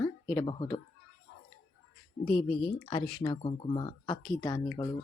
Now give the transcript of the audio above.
ಇಡಬಹುದು. ದೇವಿಗೆ ಅರಿಶಿನ, ಕುಂಕುಮ, ಅಕ್ಕಿ, ಧಾನ್ಯಗಳು.